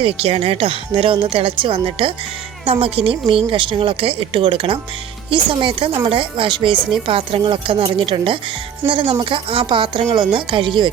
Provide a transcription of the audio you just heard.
വെക്കുകയാണ് കേട്ടോ. അന്നേരം ഒന്ന് തിളച്ച് വന്നിട്ട് നമുക്കിനി മീൻ കഷ്ണങ്ങളൊക്കെ ഇട്ട് കൊടുക്കണം. ഈ സമയത്ത് നമ്മുടെ വാഷ് ബേസിന് പാത്രങ്ങളൊക്കെ നിറഞ്ഞിട്ടുണ്ട്. അന്നേരം നമുക്ക് ആ പാത്രങ്ങളൊന്ന് കഴുകി വെക്കാം.